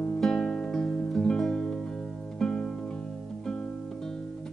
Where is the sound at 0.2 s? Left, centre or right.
Centre.